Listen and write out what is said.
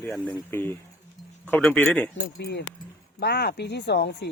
เรียน1 ปี ครบ1 ปีได้นี่ 1 ปี บ้าปีที่สองสิ